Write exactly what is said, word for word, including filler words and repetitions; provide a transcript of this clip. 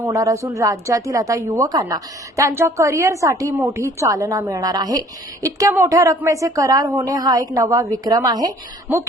होणार असून राज्यातील आता युवकांना त्यांच्या करिअरसाठी मोठी चालना मिळणार आहे. इतक्या मोठ्या रकमेचे करार होणे हा एक नवा विक्रम आहे. मुख्य.